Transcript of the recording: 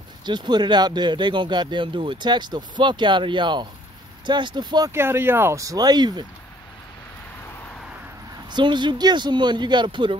Just put it out there. They gonna goddamn do it. Tax the fuck out of y'all. Tax the fuck out of y'all. Slaving. Soon as you get some money, you gotta put it.